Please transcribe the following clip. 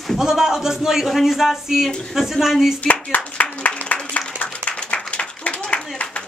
Голова обласної організації Національної спілки письменників України, художник.